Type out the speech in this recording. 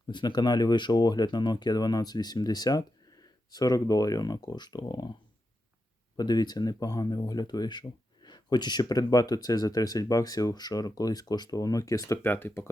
Ось на каналі вийшов огляд на Nokia 1280. 40 доларів вона коштувала. Подивіться, непоганий огляд вийшов. Хочу ще придбати цей за 30 баксів, що колись коштував Nokia 105.